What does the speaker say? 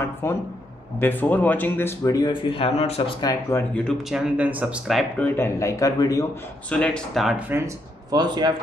Smartphone. Before watching this video, if you have not subscribed to our YouTube channel, then subscribe to it and like our video. So let's start, friends. First, you have